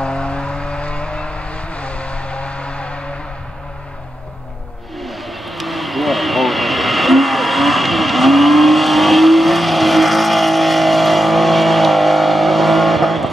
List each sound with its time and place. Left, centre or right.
0.0 s vehicle: left
5.0 s vehicle: centre